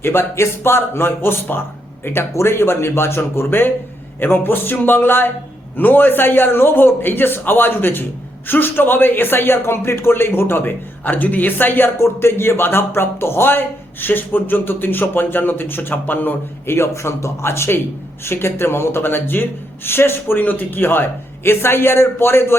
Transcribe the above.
এবার এসপার নয় ওসপার, এটা করেই এবার নির্বাচন করবে। এবং পশ্চিমবাংলায় no SIR no vote, এই যে আওয়াজ উঠেছে, সুষ্ঠুভাবে এসআইআর কমপ্লিট করলেই ভোট হবে। আর যদি এসআইআর করতে গিয়ে বাধাপ্রাপ্ত হয়, শেষ পর্যন্ত 355 356 এই অপশন তো আছেই। সেক্ষেত্রে মমতা ব্যানার্জির শেষ পরিণতি কি হয়? এসআইআর এর পরে।